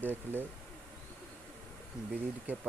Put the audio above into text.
देख ले ब्रीड के।